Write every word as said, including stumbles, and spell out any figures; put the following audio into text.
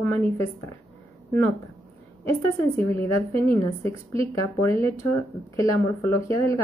Manifestar. Nota. Esta sensibilidad felina se explica por el hecho que la morfología del